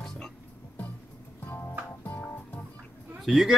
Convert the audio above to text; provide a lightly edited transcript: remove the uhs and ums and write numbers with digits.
So you